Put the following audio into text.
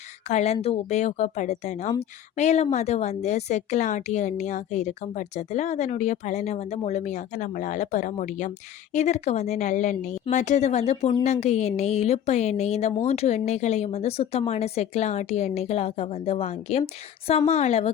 கலந்து உபயோகப்படுத்தணும். மேலும் அது வந்து செக்கில் ஆட்டிய எண்ணெயாக இருக்கும் பட்சத்தில் அதனுடைய பலனை வந்து முழுமையாக நம்மளால் பெற முடியும். இதற்கு வந்து நல்லெண்ணெய், மற்றது வந்து புன்னங்கை எண்ணெய், இலுப்ப எண்ணெய், இந்த 3 எண்ணெய்களையும் வந்து சுத்தமான செக்கில் ஆட்டிய எண்ணெய்களாக வந்து வாங்கி சம அளவு.